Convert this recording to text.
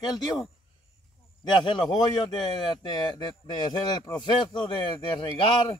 él dijo, de hacer los hoyos, de hacer el proceso, de regar.